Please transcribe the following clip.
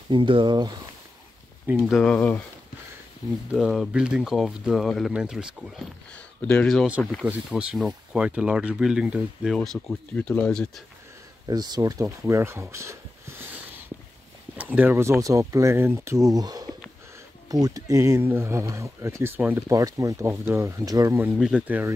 In the building of the elementary school. But there is also, because it was, you know, quite a large building, that they also could utilize it as a sort of warehouse. There was also a plan to put in at least one department of the German military.